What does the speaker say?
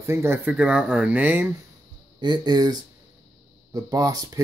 I think I figured out our name. It is the Boss.